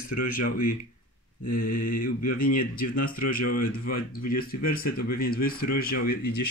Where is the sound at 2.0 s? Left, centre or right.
Left.